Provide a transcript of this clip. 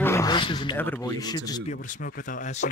Nurse is inevitable. You should just be able to smoke without asking.